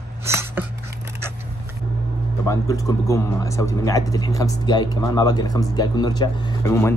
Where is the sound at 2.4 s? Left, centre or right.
Centre.